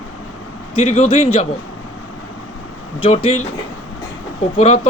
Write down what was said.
দীর্ঘদিন যাবৎ জটিল ও পুরাতন।